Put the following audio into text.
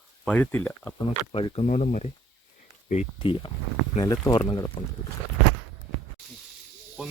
പഴുത്തില്ല. അപ്പം നമുക്ക് പഴുക്കുന്നോടം വരെ വെയിറ്റ് ചെയ്യാം. നിലത്തോരണം കിടപ്പുണ്ട്.